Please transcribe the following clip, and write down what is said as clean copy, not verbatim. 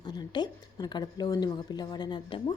అని అంటే మన కడుపులో ఉంది మగపిల్లవాడని అర్థము.